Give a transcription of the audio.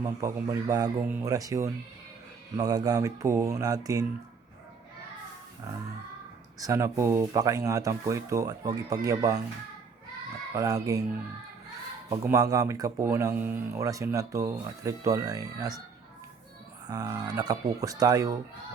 Naman po akong panibagong orasyon magagamit po natin. Sana po pakaingatan po ito at huwag ipagyabang, at palaging pag gumagamit ka po ng orasyon na to at ritual ay nakapokus tayo.